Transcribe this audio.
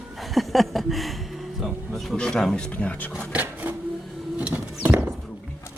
Co? Weszło Puszczamy z pniaczków. Drugi.